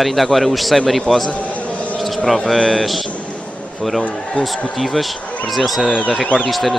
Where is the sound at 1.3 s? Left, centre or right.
Left.